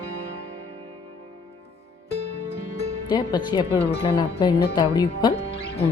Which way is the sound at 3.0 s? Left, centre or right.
Centre.